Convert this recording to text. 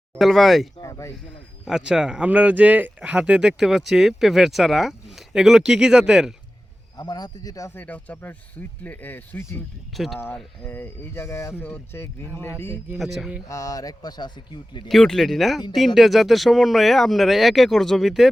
চল ভাই। হ্যাঁ ভাই। আচ্ছা, আপনারা যে হাতে দেখতে পাচ্ছি পেঁপের চারা, এগুলো কি কি জাতের? আমার হাতে যেটা আছে এটা হচ্ছে আপনার সুইটি, আর এই জায়গায় আছে হচ্ছে গ্রিন লেডি, আচ্ছা, আর এক পাশে আছে cute lady. Cute lady না? তিনটে জাতের সমন্বয়ে আপনারা 1 একর জমিতে।